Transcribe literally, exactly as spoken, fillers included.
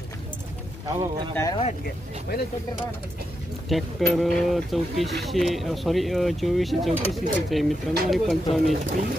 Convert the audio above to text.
Tractor चौतीसशे, sorry, चोवीसशे चौतीस सी सीचं आहे मित्रांनो आणि पंचावन्न एच पी.